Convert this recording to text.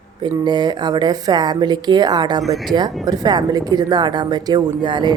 പിന്നെ അവിടെ ഫാമിലിക്ക് ആടാൻ പറ്റിയ, ഒരു ഫാമിലിക്ക് ഇരുന്ന് ആടാൻ പറ്റിയ ഊഞ്ഞാല.